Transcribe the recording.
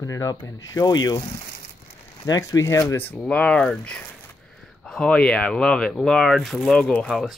Open it up and show you. Next we have this large, oh yeah, I love it, large logo.